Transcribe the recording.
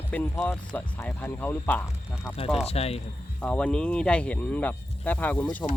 เป็นเพราะสายพันธุ์เขาหรือเปล่านะครับ น่าจะใช่ครับ วันนี้ได้เห็นแบบได้พาคุณผู้ชม